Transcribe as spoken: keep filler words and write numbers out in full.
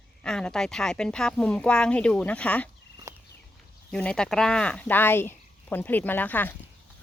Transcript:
อ่าเราต่ายถ่ายเป็นภาพมุมกว้างให้ดูนะคะ อยู่ในตะกร้าได้ผลผลิตมาแล้วค่ะ